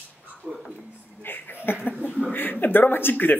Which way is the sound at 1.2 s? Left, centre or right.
Left.